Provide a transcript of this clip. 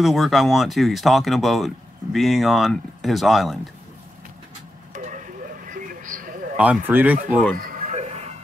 The work I want to. He's talking about being on his island. I'm free to explore.